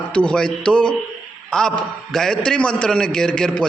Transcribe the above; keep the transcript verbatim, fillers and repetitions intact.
લાગતું હોય તો આપ ગાયત્રી મંત્રને ઘેર ઘેર.